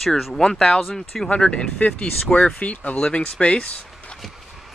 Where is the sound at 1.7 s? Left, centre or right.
Left.